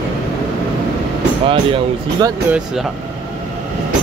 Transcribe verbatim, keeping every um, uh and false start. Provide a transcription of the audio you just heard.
八点五十一分，六月十号。